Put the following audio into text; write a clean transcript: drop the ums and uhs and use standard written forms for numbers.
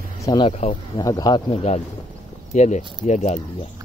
चना खाओ, यहाँ घास में डाल दिया, ये ले, ये डाल दिया।